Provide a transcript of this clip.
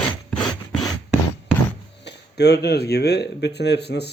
Gördüğünüz gibi bütün hepsini.